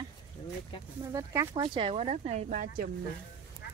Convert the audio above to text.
Mấy vết cắt quá trời quá đất này, ba chùm nè.